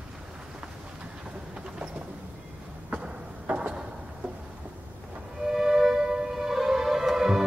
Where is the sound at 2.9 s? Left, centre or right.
Right.